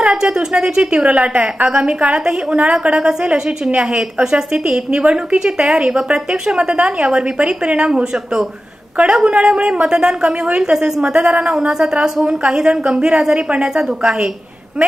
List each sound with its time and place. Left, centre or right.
0.0 s a woman's voice: centre
1.0 s a woman's voice: right